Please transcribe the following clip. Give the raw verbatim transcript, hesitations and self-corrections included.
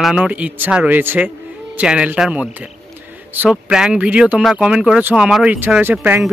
বানানোর ইচ্ছা রয়েছে চ্যানেলটার মধ্যে। So prank video তোমরা কমেন্ট করেছো, আমারও ইচ্ছা রয়েছে প্র্যাঙ্ক।